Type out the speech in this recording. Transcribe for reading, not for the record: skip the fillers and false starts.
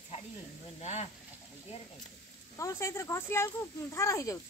ଛାଡ଼ିବେ ନା। ତମର ସେଇଥିରେ ଘଷିଲା ବେଳକୁ ଧାର ହେଇଯାଉଛି।